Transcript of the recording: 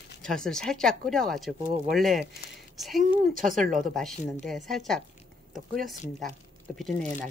젖을 살짝 끓여가지고, 원래 생젖을 넣어도 맛있는데 살짝 또 끓였습니다. 또 비린내 날.